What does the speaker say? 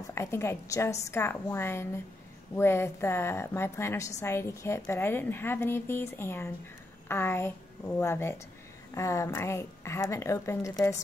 I think I just got one with my Planner Society kit, but I didn't have any of these, and I love it. I haven't opened this.